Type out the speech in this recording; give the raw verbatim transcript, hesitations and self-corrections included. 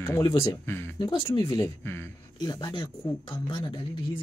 Kama ulivyosema, Mm. nilikuwa situmii vilevi, Mm. ila baada ya kupambana dalili hizi.